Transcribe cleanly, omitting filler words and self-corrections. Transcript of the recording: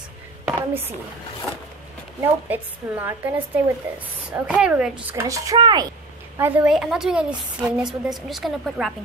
Let me see. Nope, it's not gonna stay with this. Okay, we're just gonna try. By the way, I'm not doing any silliness with this. I'm just gonna put wrapping.